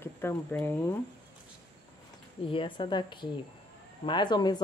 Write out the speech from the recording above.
Aqui também. E essa daqui, mais ou menos.